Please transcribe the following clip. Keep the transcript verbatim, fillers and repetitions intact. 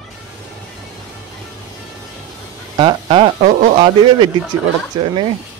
ആ ആ ഓ ഓ ആദ്യമേ തെറ്റിച്ച് പടച്ചോനെ.